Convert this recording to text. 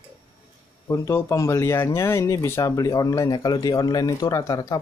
Untuk pembeliannya ini bisa beli online ya. Kalau di online itu rata-rata